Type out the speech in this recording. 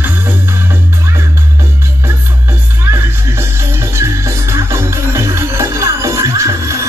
This is DJ Feature.